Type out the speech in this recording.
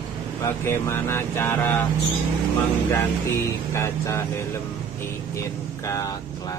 Bagaimana cara mengganti kaca helm INK.